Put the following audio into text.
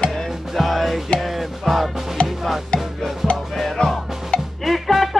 仙台原発今すぐ止めろ。伊方。